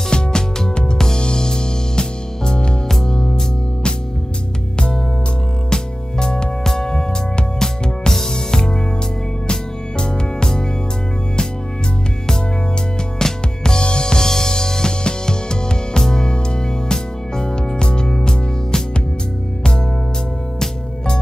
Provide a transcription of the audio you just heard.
(no speech)